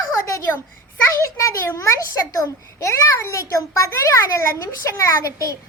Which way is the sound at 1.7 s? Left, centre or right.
Left.